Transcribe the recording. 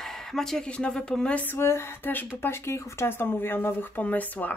Macie jakieś nowe pomysły? Też, bo Paź Kielichów często mówi o nowych pomysłach.